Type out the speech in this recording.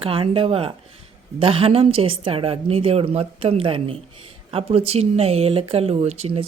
ఖాండవ దహనం చేస్తాడు అగ్నిదేవుడు మొత్తం దాన్ని. అప్పుడు చిన్న ఎలుకలు, చిన్న.